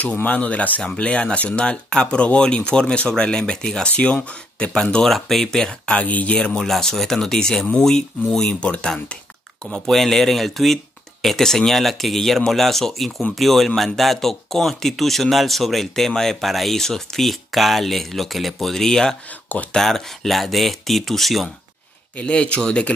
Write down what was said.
Humanos de la Asamblea Nacional aprobó el informe sobre la investigación de Pandora Papers a Guillermo Lasso. Esta noticia es muy, muy importante. Como pueden leer en el tweet, este señala que Guillermo Lasso incumplió el mandato constitucional sobre el tema de paraísos fiscales, lo que le podría costar la destitución. El hecho de que